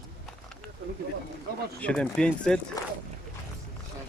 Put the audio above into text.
7500.